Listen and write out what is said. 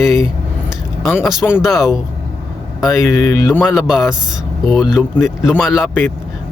Ang aswang daw ay lumalabas o lumalapit.